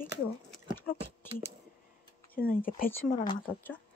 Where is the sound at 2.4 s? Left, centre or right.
Left.